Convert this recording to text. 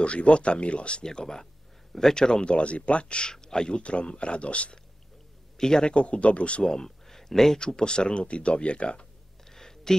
Do života milost njegova. Večerom dolazi plač, a jutrom radost. I ja rekoh u dobru svom, neću posrnuti dovijeka. Ti